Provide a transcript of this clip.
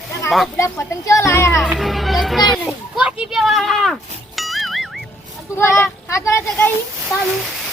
બધા પતંગ કેવા લાયા હા? ચગતાય નહીં. 5 રૂપિયા વાળા. તું હાથરા ચગાઈ ચાલુ.